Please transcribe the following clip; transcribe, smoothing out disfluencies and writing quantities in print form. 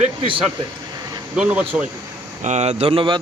ব্যক্তির স্বার্থে। ধন্যবাদ সবাইকে। ধন্যবাদ।